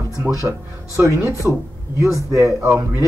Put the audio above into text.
Its motion. So you need to use the